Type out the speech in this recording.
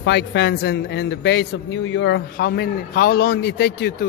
Fight fans and the base of New York, how long it take you to